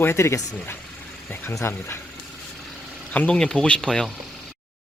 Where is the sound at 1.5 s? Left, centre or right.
Left.